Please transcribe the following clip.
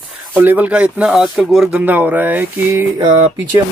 और लेवल का इतना आजकल गोरख धंधा हो रहा है कि पीछे।